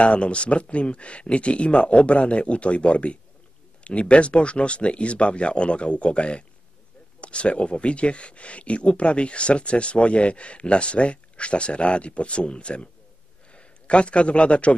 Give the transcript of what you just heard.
Danom smrtnim, niti ima obrane u toj borbi. Ni bezbožnost ne izbavlja onoga u koga je. Sve ovo vidjeh i upravih srce svoje na sve šta se radi pod suncem. Katkad vlada čovjek.